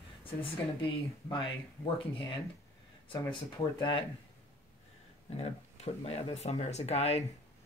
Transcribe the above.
So this is going to be my working hand. So I'm going to support that. I'm going to put my other thumb here as a guide.